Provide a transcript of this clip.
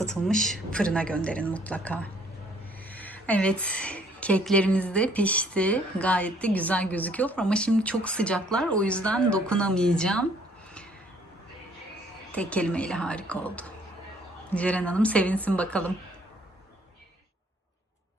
Isıtılmış fırına gönderin mutlaka. Evet, keklerimiz de pişti. Gayet de güzel gözüküyor ama şimdi çok sıcaklar, o yüzden dokunamayacağım. Tek kelimeyle harika oldu. Ceren Hanım sevinsin bakalım.